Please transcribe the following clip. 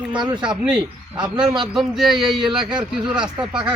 মানুষ আপনি, আপনার মাধ্যম দিয়ে এই এলাকার কিছু রাস্তা পাকা।